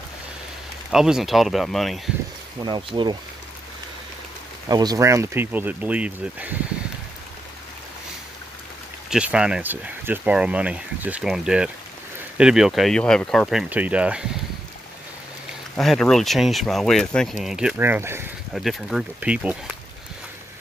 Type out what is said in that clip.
I wasn't taught about money when I was little. I was around the people that believed that just finance it, just borrow money, just go in debt. It'll be okay. You'll have a car payment till you die. I had to really change my way of thinking and get around a different group of people.